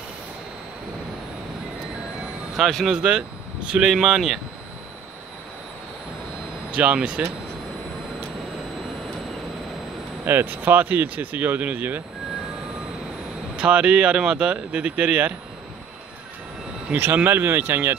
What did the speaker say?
Karşınızda Süleymaniye Camisi. Evet, Fatih ilçesi gördüğünüz gibi. Tarihi Yarımada dedikleri yer. Mükemmel bir mekan gerçekten.